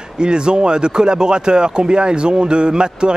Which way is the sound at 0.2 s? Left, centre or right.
Right.